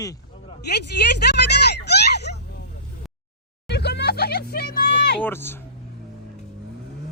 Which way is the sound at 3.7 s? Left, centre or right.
Left.